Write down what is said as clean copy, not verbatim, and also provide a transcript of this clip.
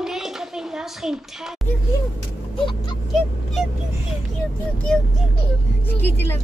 Nee, ik heb helaas geen tijd. Skieten.